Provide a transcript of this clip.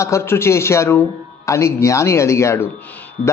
ఖర్చు చేశారు అని జ్ఞాని అడిగాడు.